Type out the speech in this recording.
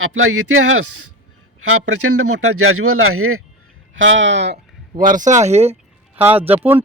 आपला इतिहास हा प्रचंड मोठा जाज्वल आहे, हा वारसा आहे, हा जपून.